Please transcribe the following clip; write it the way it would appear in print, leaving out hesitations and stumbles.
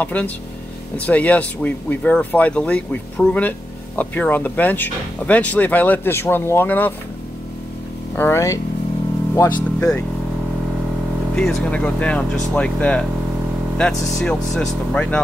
Confidence and say, yes, we verified the leak, we've proven it up here on the bench. Eventually, if I let this run long enough, all right, watch the P. The P is going to go down just like that. That's a sealed system. Right now,